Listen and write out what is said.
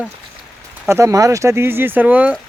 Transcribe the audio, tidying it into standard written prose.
आता महाराष्ट्रात ही जी सर्व.